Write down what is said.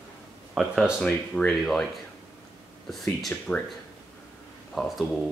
I personally really like the feature brick part of the wall.